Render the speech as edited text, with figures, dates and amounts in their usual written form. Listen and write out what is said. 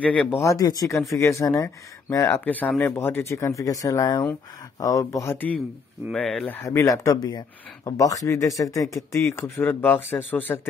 देखिए बहुत ही अच्छी कॉन्फ़िगरेशन है, मैं आपके सामने बहुत ही अच्छी कॉन्फ़िगरेशन लाया हूँ और बहुत ही हैवी लैपटॉप भी है। और बॉक्स भी देख सकते हैं कितनी खूबसूरत बॉक्स है, सोच सकते।